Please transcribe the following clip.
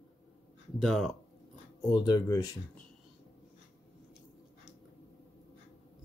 the older version.